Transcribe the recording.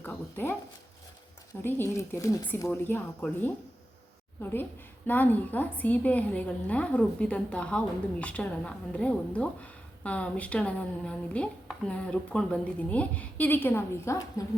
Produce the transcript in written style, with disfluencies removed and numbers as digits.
ಆಗುತ್ತೆ. ನೋಡಿ, ಈ ರೀತಿಯಲ್ಲಿ ಮಿಕ್ಸಿ ಬೌಲಿಗೆ ಹಾಕ್ಕೊಳ್ಳಿ. ನೋಡಿ, ನಾನೀಗ ಸೀಬೆ ಎಲೆಗಳನ್ನ ರುಬ್ಬಿದಂತಹ ಒಂದು ಮಿಶ್ರಣನ, ಅಂದರೆ ಒಂದು ಮಿಶ್ರಣನ ನಾನಿಲ್ಲಿ ರುಬ್ಕೊಂಡು ಬಂದಿದ್ದೀನಿ. ಇದಕ್ಕೆ ನಾವೀಗ ನೋಡಿ.